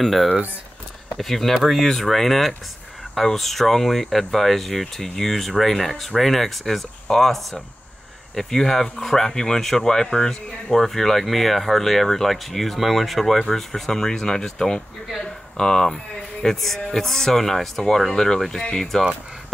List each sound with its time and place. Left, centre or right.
0.0 s speech: centre
15.0 s a sound: centre
16.4 s speech: centre